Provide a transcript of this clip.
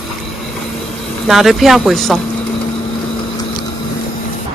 나를 피하고 있어.